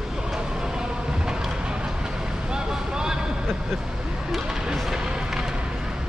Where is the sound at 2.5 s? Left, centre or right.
Centre.